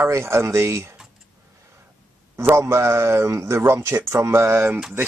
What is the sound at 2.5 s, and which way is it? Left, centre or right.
Speech, right.